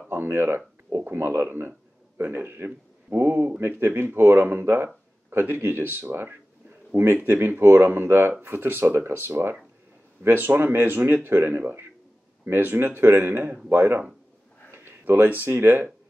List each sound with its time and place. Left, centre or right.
0.1 s speech: right